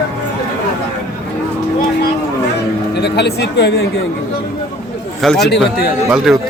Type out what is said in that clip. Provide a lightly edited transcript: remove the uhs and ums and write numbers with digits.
এটা খালি সিট করে এঙ্কে এঙ্কে। খালি বালতি ভর্তি আছে। বালতি।